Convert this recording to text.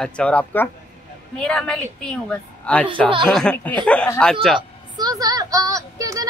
अच्छा, और आपका? मेरा मैं लिखती हूँ बस। अच्छा। सो सर, कहते हैं।